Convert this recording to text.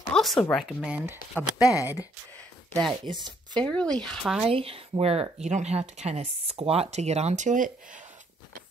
Also recommend a bed that is fairly high where you don't have to kind of squat to get onto it.